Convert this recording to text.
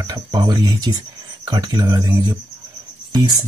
Power यही चीज़ काट के लगा देंगे। जब 30।